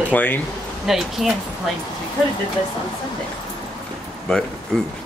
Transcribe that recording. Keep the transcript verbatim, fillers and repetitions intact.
Complain? No, you can't complain because we could have did this on Sunday. But, ooh.